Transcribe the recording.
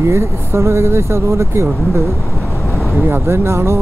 ഈ സ്ഥലം ഏകദേശം അതുപോലൊക്കെ ഉണ്ട്. ഇനി അത് തന്നെയാണോ?